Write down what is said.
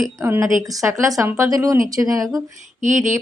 ఉన్నది. సకల సంపదలు నిచ్చునగు ఈ.